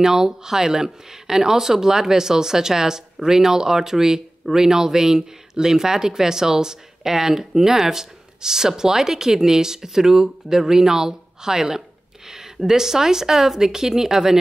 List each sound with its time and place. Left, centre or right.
0.0 s speech: centre